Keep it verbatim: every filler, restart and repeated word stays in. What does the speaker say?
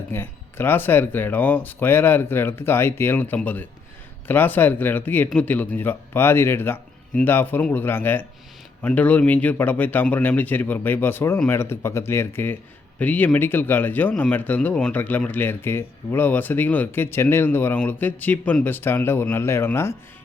இருக்குங்க. கிராஸாக இருக்கிற இடம் ஸ்கொயராக இருக்கிற இடத்துக்கு ஆயிரத்தி எழுநூற்றம்பது, கிராஸாக இருக்கிற இடத்துக்கு எட்நூற்றி எழுபத்தஞ்சி ரூபா, பாதி ரேட்டு தான். இந்த ஆஃபரும் கொடுக்குறாங்க. வண்டலூர், மீஞ்சூர், படப்பை, தாம்பரம், நெமிலிச்சேரி போகிற பைபாஸோடு நம்ம இடத்துக்கு பக்கத்துலேயே இருக்குது. பெரிய மெடிக்கல் காலேஜும் நம்ம இடத்துலேருந்து ஒரு ஒன்றரை கிலோமீட்டர்லேயே இருக்குது. இவ்வளோ வசதிகளும் இருக்குது. சென்னையிலேருந்து வரவங்களுக்கு சீப் அண்ட் பெஸ்ட்டான ஒரு நல்ல இடம்னா.